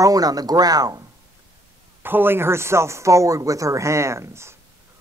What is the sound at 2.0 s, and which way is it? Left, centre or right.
Speech, right.